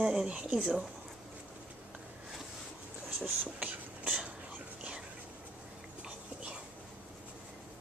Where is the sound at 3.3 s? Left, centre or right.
Right.